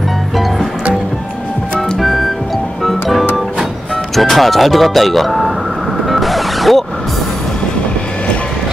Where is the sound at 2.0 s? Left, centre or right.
Centre.